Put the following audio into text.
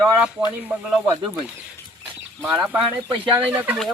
તમારા પોની બંગલો વધુ ભાઈ, મારા પાસે પૈસા નહીં ને. હું.